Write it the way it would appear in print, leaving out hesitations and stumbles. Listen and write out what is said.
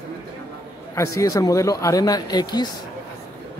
Así es el modelo Arena X.